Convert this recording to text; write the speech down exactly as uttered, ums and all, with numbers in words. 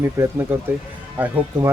मी प्रयत्न करतोय. I hope तुम्हाला.